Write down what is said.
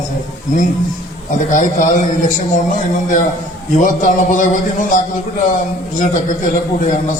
ಅದಕ್ಕೆ ಆಯ್ತು, ಇಲೆಕ್ಷನ್ ಮಾಡೋಣ. ಇನ್ನೊಂದು ಇವತ್ತು ಹಣ ಬಂದಾಗ ಇನ್ನೊಂದು 4 ಬಿಟ್ಟು ರಿಸಲ್ಟ್ ಆಕೈತಿ. ಎಲ್ಲ ಕೂಡಿ ಅನ್ನ.